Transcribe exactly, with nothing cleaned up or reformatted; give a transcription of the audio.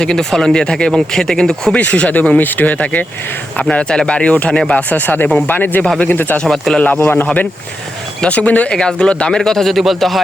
কিন্তু ফলন দিয়ে থাকে এবং খেতে কিন্তু খুবই সুস্বাদু এবং মিষ্টি হয়ে থাকে। আপনারা চাইলে বাড়ি উঠানে, বাসার ছাদে এবং বাণিজ্যিকভাবে কিন্তু চাষাবাদ করলে লাভবান হবেন। দর্শকবিন্দু, এই গাছগুলোর দামের কথা যদি বলতে হয়।